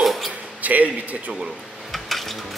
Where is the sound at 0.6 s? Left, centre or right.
Right.